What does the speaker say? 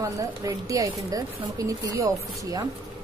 വന്ന് റെഡി ആയിട്ടുണ്ട്. നമുക്കിനി തീ ഓഫ് ചെയ്യാം.